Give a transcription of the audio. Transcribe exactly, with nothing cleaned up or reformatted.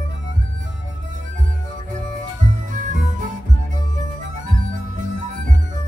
(no speech)